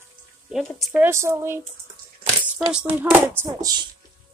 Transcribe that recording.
Yep, it's personally hard to touch.